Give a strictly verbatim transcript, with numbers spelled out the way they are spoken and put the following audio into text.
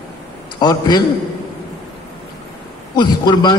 और फिर उस कुर्बानी।